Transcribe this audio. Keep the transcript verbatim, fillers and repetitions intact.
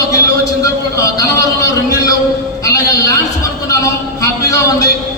ఒక ఇల్లు, చింతలపూడి గన్నవరంలో రెండు ఇల్లు, అలాగే ల్యాండ్స్ కొనుక్కున్నాను. హ్యాపీగా ఉంది.